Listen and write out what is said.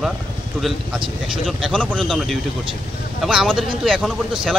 Total আছি, 100 জন এখনও পর্যন্ত আমরা ডিউটি করছি। এবং আমাদের কিন্তু এখনও পর্যন্ত স্যালারি।